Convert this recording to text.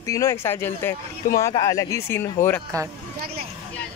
तीनों एक साथ जलते हैं, तो वहाँ का अलग ही सीन हो रखा है।